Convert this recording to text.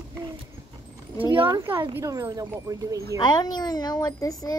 To be honest, guys, we don't really know what we're doing here. I don't even know what this is.